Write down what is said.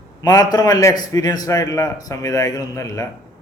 മാത്രമല്ല, എക്സ്പീരിയൻസ്ഡ് ആയിട്ടുള്ള സംവിധായകനൊന്നല്ല.